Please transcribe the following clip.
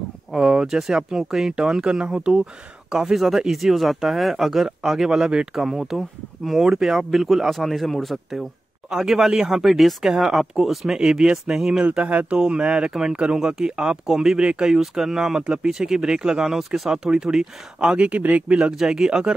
और जैसे आपको कहीं टर्न करना हो तो काफ़ी ज़्यादा इजी हो जाता है अगर आगे वाला वेट कम हो तो। मोड़ पे आप बिल्कुल आसानी से मुड़ सकते हो। आगे वाली यहाँ पे डिस्क है, आपको उसमें ABS नहीं मिलता है, तो मैं रेकमेंड करूँगा कि आप कॉम्बी ब्रेक का यूज़ करना, मतलब पीछे की ब्रेक लगाना, उसके साथ थोड़ी थोड़ी आगे की ब्रेक भी लग जाएगी। अगर